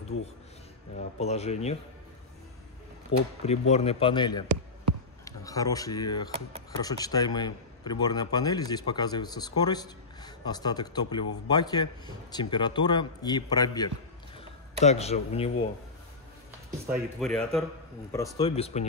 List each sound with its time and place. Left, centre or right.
0.9 s speech: left
3.1 s speech: left
3.4 s speech: left
17.2 s a man's voice: centre
18.4 s speech: centre